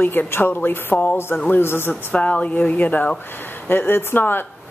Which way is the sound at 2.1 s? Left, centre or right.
Left.